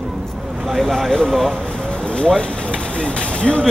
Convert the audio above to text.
La ilaha illallah. What did you do?